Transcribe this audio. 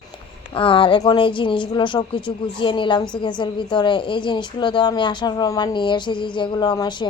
আর এখন এই জিনিসগুলো সব কিছু গুছিয়ে নিলাম সুকেসের ভিতরে। এই জিনিসগুলো তো আমি আসার সময় নিয়ে এসেছি, যেগুলো আমার।